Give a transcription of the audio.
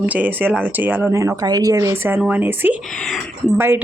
చేసేలాగా చేయాలో నేను ఒక ఐడియా వేశాను అనేసి బయట.